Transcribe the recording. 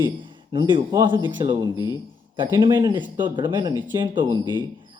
నుండి ఉపవాస దీక్షలో ఉంది. కఠినమైన నిష్ఠతో, దృఢమైన నిశ్చయంతో ఉంది.